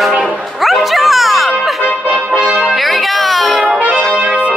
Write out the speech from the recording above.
Rope drop! Here we go.